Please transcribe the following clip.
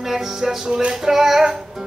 Comece a soletrar.